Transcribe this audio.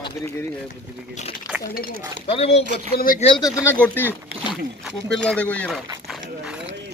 अरे वो बचपन में खेलते थे ना गोटी, वो पिल्ला देखो ये रहा।